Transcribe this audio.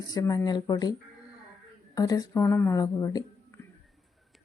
കുറച്ച് മഞ്ഞൾപ്പൊടി, 1 സ്പൂണ് മുളക് പൊടി.